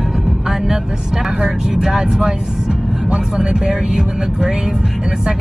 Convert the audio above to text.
Another step. I heard you die twice. Once when they bury you in the grave, and the second.